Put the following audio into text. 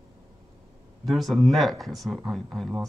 There's a neck, so I lost.